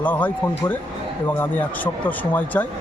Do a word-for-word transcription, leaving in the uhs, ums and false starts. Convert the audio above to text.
বলা হয় ফোন করে এবং আমি এক সপ্তাহ সময় চাই।